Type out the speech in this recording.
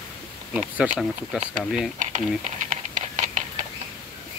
Lobster sangat suka sekali ini.